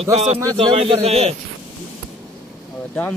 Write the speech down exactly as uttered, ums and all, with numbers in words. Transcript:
दर्शक माझ ल्याउनु पर्ने के। डान्स।